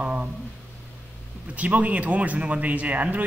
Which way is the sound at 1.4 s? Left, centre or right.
Right.